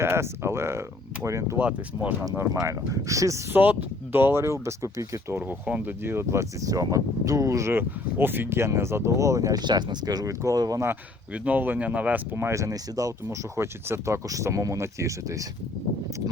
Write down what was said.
але орієнтуватись можна нормально. 600 доларів без копійки торгу. Honda Dio 27. Дуже офігенне задоволення. Чесно скажу, відколи вона відновлення на Веспу майже не сідав, тому що хочеться також самому натішитись.